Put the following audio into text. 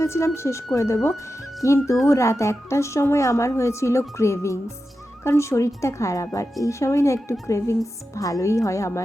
ভেবেছিলাম শেষ করে দেবো, কিন্তু রাত 1টার সময় আমার হয়েছিল ক্রেভিংস, কারণ শরীরটা খারাপ, আর এই সময় না একটু ক্রেভিংস ভালোই হয় আমার।